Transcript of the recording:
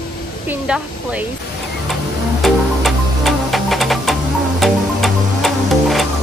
Pindah place.